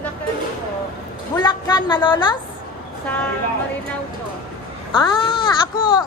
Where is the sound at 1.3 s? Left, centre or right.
Centre.